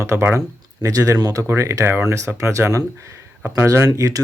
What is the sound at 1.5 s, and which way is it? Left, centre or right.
Speech, right.